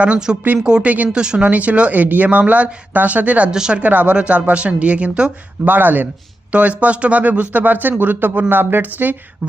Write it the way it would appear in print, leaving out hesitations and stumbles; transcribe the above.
কারণ সুপ্রিম কোর্টে কিন্তু শুনানি ছিল এই ডিএ মামলার, তার সাথে রাজ্য সরকার আবারও 4% ডিএ কিন্তু বাড়ালেন। তো স্পষ্টভাবে বুঝতে পারছেন গুরুত্বপূর্ণ আপডেটসটি।